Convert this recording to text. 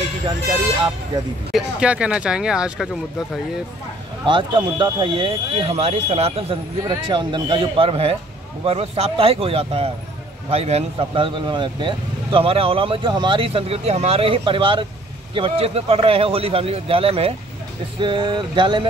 की जानकारी आप क्या दीजिए। क्या कहना चाहेंगे, आज का जो मुद्दा था ये? आज का मुद्दा था ये कि हमारी सनातन संस्कृति में रक्षाबंधन का जो पर्व है वो पर्व साप्ताहिक हो जाता है, भाई बहन साप्ताहिक पर्व मनाते हैं। तो हमारे आंवला में जो हमारी संस्कृति हमारे ही परिवार के बच्चे इसमें पढ़ रहे हैं होली फैमिली विद्यालय में, इस विद्यालय में।